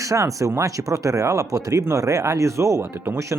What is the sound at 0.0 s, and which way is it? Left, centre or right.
Speech, right.